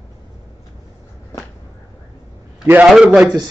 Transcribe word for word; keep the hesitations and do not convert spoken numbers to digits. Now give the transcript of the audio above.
Yeah, I would have liked to